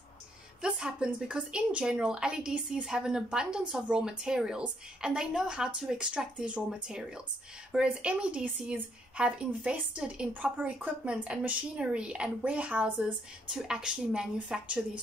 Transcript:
This happens because in general, LEDCs have an abundance of raw materials and they know how to extract these raw materials, whereas MEDCs have invested in proper equipment and machinery and warehouses to actually manufacture these.